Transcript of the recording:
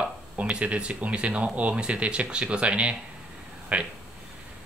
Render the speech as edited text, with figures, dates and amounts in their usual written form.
お店でチェックしてくださいね。はい。